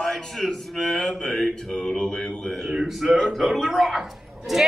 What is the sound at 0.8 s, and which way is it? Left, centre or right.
Mantra, centre.